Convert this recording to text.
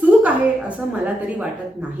चूक आहे असं मला तरी वाटत नाही.